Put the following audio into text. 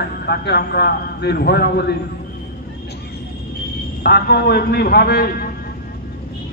তাকে আমরা নির্ভয়া বলি। তাকেও এমনিভাবেই।